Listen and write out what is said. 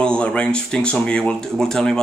Will arrange things for me, will tell me about.